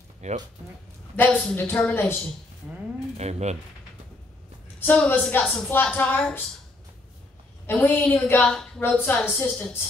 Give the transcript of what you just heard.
Yep. That was some determination. Amen. Some of us have got some flat tires, and we ain't even got roadside assistance.